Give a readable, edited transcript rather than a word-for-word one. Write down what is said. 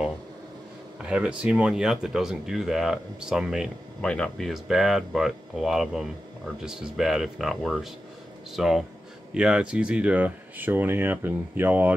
I haven't seen one yet that doesn't do that. Some might not be as bad, but a lot of them are just as bad, if not worse. So yeah, it's easy to show an amp and yell out.